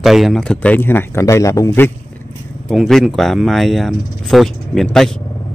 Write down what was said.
Tây nó thực tế như thế này. Còn đây là bông rin, bông rin quả mai phôi miền Tây.